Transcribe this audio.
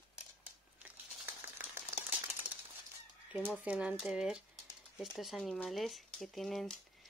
Qué emocionante ver estos animales que tienen.